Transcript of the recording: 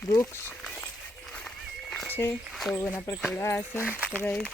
વૃક્ષ છે, તો એના પર કેળા હશે. તો ગાઈસ.